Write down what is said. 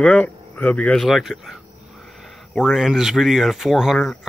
Well, I hope you guys liked it. We're going to end this video at 400.